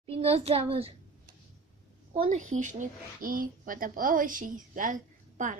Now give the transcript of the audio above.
Спинозавр. Он хищник и водоплавающий пара.